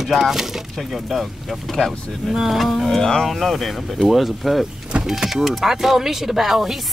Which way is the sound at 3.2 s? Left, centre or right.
Centre.